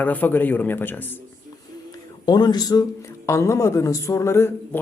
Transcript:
Paragrafa göre yorum yapacağız. Onuncusu, anlamadığınız soruları.